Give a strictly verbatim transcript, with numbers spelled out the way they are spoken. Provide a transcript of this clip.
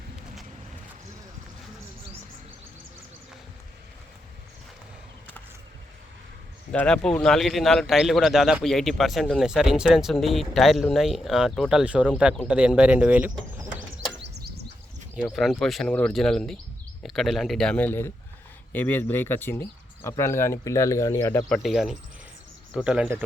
దాదాపు నాలుగిటి నాలుగు టైర్లు కూడా దాదాపు ఎయిటీ పర్సెంట్ ఉన్నాయి సార్. ఇన్సూరెన్స్ ఉంది, టైర్లు ఉన్నాయి. ఆ, total showroom track ఉంటుంది ఎనభై రెండు వేలు. ఇక ఫ్రంట్ పొజిషన్ కూడా ఒరిజినల్ ఉంది, ఎక్కడ ఎలాంటి డ్యామేజ్ లేదు. ఏబిఎస్ బ్రేక్ వచ్చింది. అప్రాన్లు కానీ, పిల్లర్లు కానీ, అడ్డపట్టి కానీ టోటల్ అంటే.